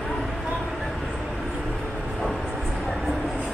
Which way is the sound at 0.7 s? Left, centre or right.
Centre.